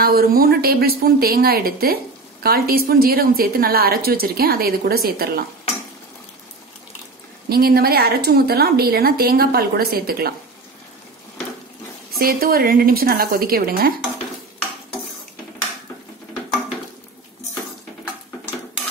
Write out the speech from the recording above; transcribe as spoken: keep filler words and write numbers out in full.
நான் ஒரு மூணு டேபிள் ஸ்பூன் தேங்காய் எடுத்து கால் டீஸ்பூன் ஜீரகம் சேர்த்து நல்லா அரைச்சி வச்சிருக்கேன். அதை இது கூட சேர்த்துடலாம். நீங்க இந்த மாதிரி அரைச்சு ஊத்தலாம், அப்படி இல்லைன்னா தேங்காய் பால் கூட சேர்த்துக்கலாம். சேர்த்து ஒரு ரெண்டு நிமிஷம் நல்லா கொதிக்க விடுங்க.